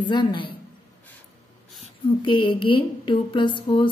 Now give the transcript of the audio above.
Are 9. Okay, again 2 plus 4,